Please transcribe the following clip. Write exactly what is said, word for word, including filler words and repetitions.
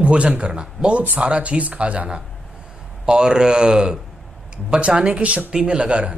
भोजन करना, बहुत सारा चीज खा जाना और बचाने की शक्ति में लगा रहना।